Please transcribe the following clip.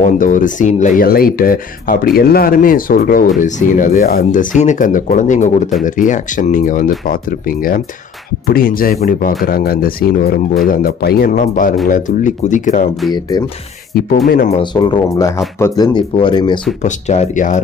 அந்த ஒரு சீனில் எலைட்டு அப்படி எல்லாருமே சொல்கிற ஒரு சீன் அது. அந்த சீனுக்கு அந்த குழந்தைங்க கொடுத்த அந்த ரியாக்ஷன் நீங்கள் வந்து பார்த்துருப்பீங்க. அப்படி என்ஜாய் பண்ணி பார்க்குறாங்க அந்த சீன் வரும்போது. அந்த பையன்லாம் பாருங்களேன் துள்ளி குதிக்கிறான் அப்படின்ட்டு. இப்போவுமே நம்ம சொல்கிறோம்ல, அப்பத்துலேருந்து இப்போ வரையுமே சூப்பர் ஸ்டார் யார்?